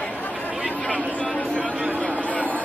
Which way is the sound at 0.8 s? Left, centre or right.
Left.